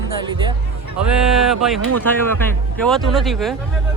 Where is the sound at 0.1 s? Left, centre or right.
Centre.